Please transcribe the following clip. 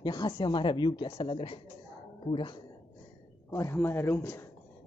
यहाँ से हमारा व्यू कैसा लग रहा है पूरा, और हमारा रूम।